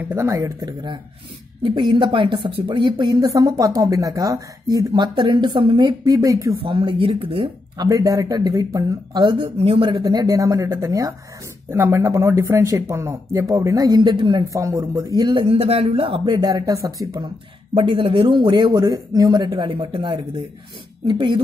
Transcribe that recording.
தான் நான் எடுத்துருக்கிறேன். இப்போ இந்த பாயிண்ட்டை சப்ஸ்டியூட் பண்ணி இப்போ இந்த சம்ம பார்த்தோம் அப்படின்னாக்கா இது மற்ற ரெண்டு சம்முமே B by Q ஃபார்மில் இருக்குது. அப்படியே டேரெக்டாக டிவைட் பண்ண, அதாவது நியூமரேட்டர் தனியாக டினாமினேட்டர் தனியாக நம்ம என்ன பண்ணுவோம், டிஃப்ரென்ஷியேட் பண்ணோம். எப்போ அப்படின்னா இன்டெர்மினன்ட் ஃபார்ம் வரும்போது இல்லை இந்த வேல்யூவில் அப்படியே டேரெக்டாக சப்ஸ்டியூட் பண்ணோம். பட் இதில் வெறும் ஒரே ஒரு நியூமரேட்டர் வேல்யூ மட்டும்தான் இருக்குது. இப்போ இது.